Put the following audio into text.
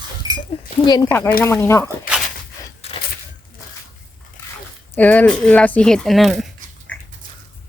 เย็นคักเลยเนาะมื้อนี้เนาะ เออ เราสิเฮ็ดอันนั้น